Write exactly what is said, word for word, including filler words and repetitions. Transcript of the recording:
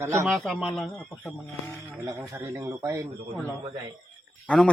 Ka lang. Sumasama lang ako sa mga Wala kang sariling lupain. Wala. Anong